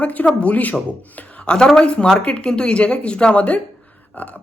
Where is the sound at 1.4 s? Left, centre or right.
Centre.